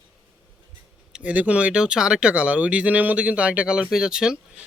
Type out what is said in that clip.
এই দেখুন, এটা হচ্ছে আরেকটা কালার, ওই ডিজাইনের মধ্যে কিন্তু আরেকটা কালার পেয়ে যাচ্ছেন।